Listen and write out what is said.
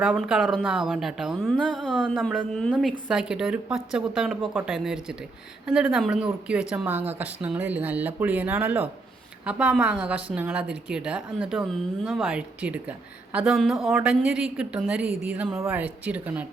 Brown കളറൊന്നും ആവണ്ട കേട്ടോ. ഒന്ന് നമ്മളൊന്ന് മിക്സ് ആക്കിയിട്ട് ഒരു പച്ച കുത്തങ്ങോട്ട് പോക്കോട്ടെ എന്ന് വിചാരിച്ചിട്ട്. എന്നിട്ട് നമ്മൾ നുറുക്കി വെച്ച മാങ്ങ കഷ്ണങ്ങളില്ലേ, നല്ല പുളിയനാണല്ലോ. അപ്പോൾ ആ മാങ്ങ കഷ്ണങ്ങൾ അതിലേക്ക് ഇടുക. എന്നിട്ട് ഒന്ന് വഴറ്റിയെടുക്കുക. അതൊന്ന് ഉടഞ്ഞ് കിട്ടുന്ന രീതിയിൽ നമ്മൾ വഴറ്റിയെടുക്കണം കേട്ടോ.